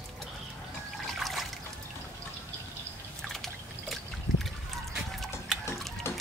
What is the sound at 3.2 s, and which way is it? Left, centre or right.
Drip, centre.